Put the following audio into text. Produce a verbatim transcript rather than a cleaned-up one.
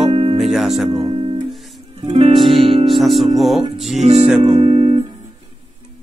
Major seven、G sus four、G seven。